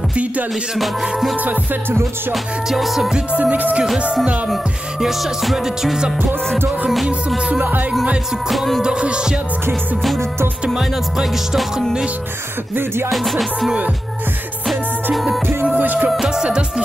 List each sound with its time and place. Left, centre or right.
0.1 s music: right
2.3 s music: centre
3.3 s music: right
4.0 s music: centre
5.0 s music: centre
8.5 s music: centre
8.8 s music: centre
10.7 s music: centre
12.7 s music: right
13.1 s music: centre
15.6 s music: right
16.3 s music: centre